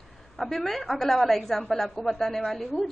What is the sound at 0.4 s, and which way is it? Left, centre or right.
A woman's voice, centre.